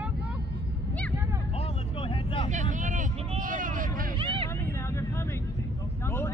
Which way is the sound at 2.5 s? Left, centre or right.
Right.